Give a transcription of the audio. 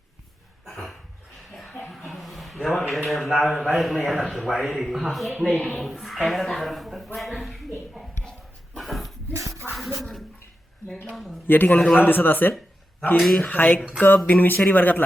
बाहेर नाही येणार ते, वायर आहे. नाही, कॅमेरा जरा फक्त. या ठिकाणी तुम्हाला दिसत असेल की हा एक बिनविषारी वर्गातला.